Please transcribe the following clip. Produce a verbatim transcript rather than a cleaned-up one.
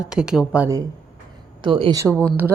থেকেও পারে। তো এসো বন্ধুরা।